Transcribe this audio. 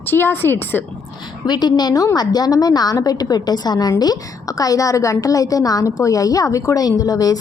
Chia seeds వీటిని నేను మధ్యాహ్నమే నానబెట్టి పెట్టేశానండి. ఒక 5-6 గంటలు అయితే నానిపోయాయి. అవి కూడా ఇందులో వేసి.